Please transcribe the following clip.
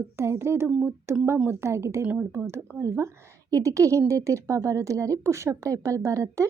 ಇದ್ದರೆ ಇದು ತುಂಬ ಮುದ್ದಾಗಿದೆ, ನೋಡ್ಬೋದು ಅಲ್ವಾ. ಇದಕ್ಕೆ ಹಿಂದೆ ತಿರ್ಪ ಬರೋದಿಲ್ಲ ರೀ, ಪುಷಪ್ ಟೈಪಲ್ಲಿ ಬರುತ್ತೆ.